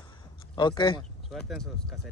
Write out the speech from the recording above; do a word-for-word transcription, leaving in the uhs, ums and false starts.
Ok. Estamos. Suerte en sus cacerías.